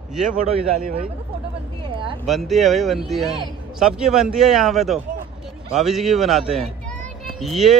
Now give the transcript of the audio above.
ये फोटो खिंचा ली भाई। फोटो बनती है यार। बनती है भाई, बनती है, सबकी बनती है यहाँ पे तो। भाभी जी की भी बनाते हैं। ये।